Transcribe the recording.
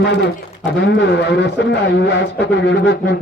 ಮಾಡಿ ಅದೊಂದು ಅವ್ರ ಹೆಸರನ್ನ ಈ ಆಸ್ಪತ್ರೆಗೆ ಇಡಬೇಕು ಅಂತ.